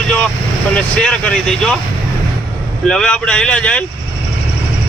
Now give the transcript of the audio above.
કરજો અને શેર કરી દેજો. એટલે હવે આપણે હેલા જાય.